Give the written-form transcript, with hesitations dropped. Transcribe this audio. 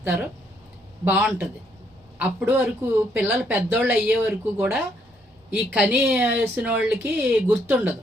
బాగుంటుంది. అప్పుడు వరకు పిల్లలు పెద్దోళ్ళు అయ్యే వరకు కూడా ఈ కని వేసిన వాళ్ళకి గుర్తుండదు.